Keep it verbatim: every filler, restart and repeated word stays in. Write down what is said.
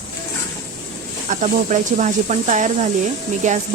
आता भोपळ्याची भाजी पण तयार झाली आहे. मी गॅस.